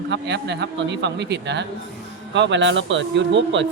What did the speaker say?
ครับแอปนะครับ ตอนนี้ฟังไม่ผิดนะฮะ ก็เวลาเราเปิด YouTube เปิด